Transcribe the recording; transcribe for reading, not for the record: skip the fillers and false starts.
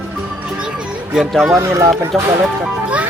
เปลี่ยนจากวานิลาเป็นช็อกโกแลตครับ